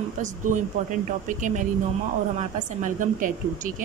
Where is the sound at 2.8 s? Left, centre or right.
Right.